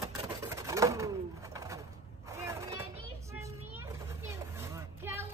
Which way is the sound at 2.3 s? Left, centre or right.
Centre.